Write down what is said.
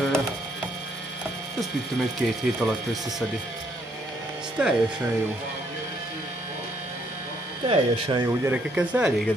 Ezt mit tudom, egy-két hét alatt összeszedi. Ez teljesen jó. Teljesen jó, gyerekek, ezzel elégedett.